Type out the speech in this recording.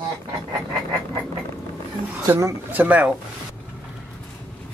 To melt.